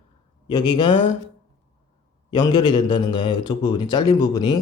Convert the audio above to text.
여기가 연결이 된다는 거예요. 이쪽 부분이 잘린 부분이.